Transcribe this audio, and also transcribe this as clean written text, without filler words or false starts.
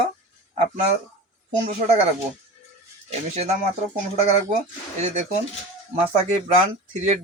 আপনার 1500 টাকা রাখবো। এই মেশিনের দাম মাত্র 1500 টাকা রাখবো। এই যে দেখুন, মাসাকি ব্র্যান্ড 38।